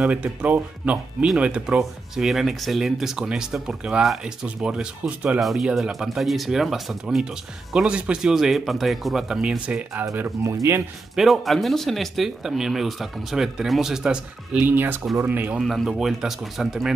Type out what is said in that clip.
9T Pro, no, Mi 9T Pro se vieran excelentes con esta porque va estos bordes justo a la orilla de la pantalla y se vieran bastante bonitos. Con los dispositivos de pantalla curva también se ha de ver muy bien, pero al menos en este también me gusta cómo se ve. Tenemos estas líneas color neón dando vueltas constantemente.